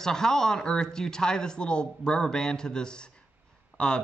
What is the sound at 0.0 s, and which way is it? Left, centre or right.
Speech, centre.